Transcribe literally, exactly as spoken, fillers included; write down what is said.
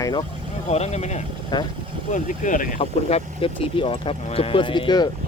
เนาะ ขอได้ไหมเนี่ย ฮะ เปิ้ลสติ๊กเกอร์อะไรเนี่ย ขอบคุณครับ FC พี่อ๋อครับซุปเปอร์สติกเกอร์